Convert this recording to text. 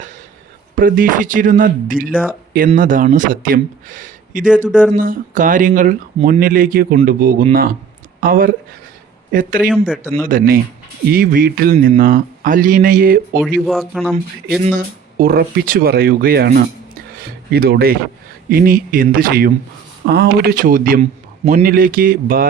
പ്രതീക്ഷിച്ചിരുന്നതില്ല എന്നതാണ് സത്യം. ഇതേ തുടർന്ന് കാര്യങ്ങൾ മുന്നിലേക്ക് കൊണ്ടുപോകുന്ന അവർ എത്രയും പെട്ടെന്ന് തന്നെ ഈ വീട്ടിൽ നിന്ന് അലീനയെ ഒഴിവാക്കണം എന്ന് ഉറപ്പിച്ചു പറയുകയാണ്. ഇതോടെ ഇനി എന്തു ചെയ്യും? ആ ഒരു ചോദ്യം മുന്നിലേക്ക്.